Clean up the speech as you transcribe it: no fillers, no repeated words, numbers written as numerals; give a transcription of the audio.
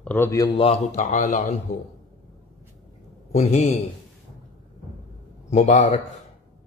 रदियल्लाहु तआला अन्हु, उन्हीं मुबारक।